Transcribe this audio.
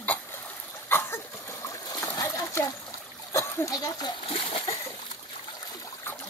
I gotcha. I gotcha.